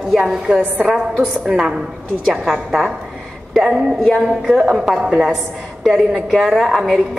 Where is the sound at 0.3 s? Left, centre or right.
Centre.